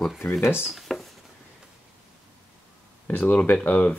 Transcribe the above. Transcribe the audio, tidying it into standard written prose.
Look through this. There's a little bit of